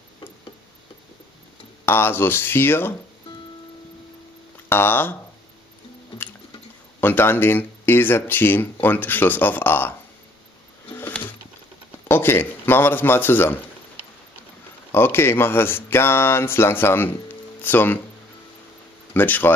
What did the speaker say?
A sus 4, A und dann den E-Septim und Schluss auf A. Okay, machen wir das mal zusammen. Okay, ich mache das ganz langsam zum Mitschreiben.